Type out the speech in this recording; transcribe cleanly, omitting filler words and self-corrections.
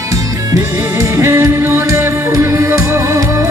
뱃노래 불러.